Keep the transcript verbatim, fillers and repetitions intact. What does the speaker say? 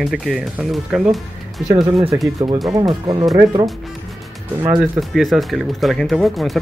Gente que nos ande buscando, échanos un mensajito. Pues vámonos con lo retro, con más de estas piezas que le gusta a la gente. Voy a comenzar.